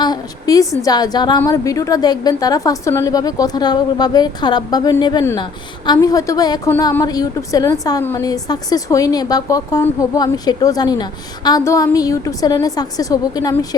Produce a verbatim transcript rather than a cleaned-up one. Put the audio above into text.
Please যা যারা আমার ভিডিওটা দেখবেন তারা পার্সোনালিভাবে কথাটা ভাবে খারাপভাবে নেবেন না। আমি হয়তো বা এখনও আমার ইউটিউব চ্যানেল মানে সাকসেস হইনি বা কখন হবো আমি সেটাও জানি না। আদৌ আমি ইউটিউব চ্যানেলে সাকসেস হবো কিনা আমি।